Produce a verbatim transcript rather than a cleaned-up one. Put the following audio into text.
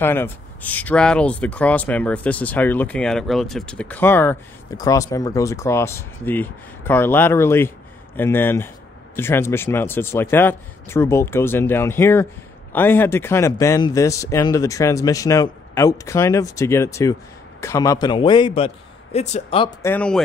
Kind of straddles the cross member. If this is how you're looking at it relative to the car, the cross member goes across the car laterally, and then the transmission mount sits like that. Through bolt goes in down here. I had to kind of bend this end of the transmission out, out kind of to get it to come up and away, but it's up and away.